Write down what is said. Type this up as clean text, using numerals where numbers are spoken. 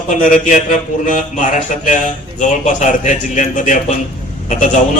आपण रथयात्रा पूर्ण महाराष्ट्रातल्या जवळपास अर्ध्या जिल्ह्यांमध्ये आपण आता जाऊन.